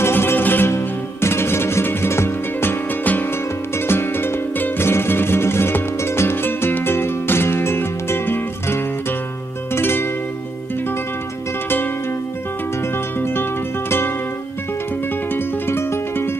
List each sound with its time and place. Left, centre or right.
0.0 s music: left
12.9 s music: left
15.3 s music: left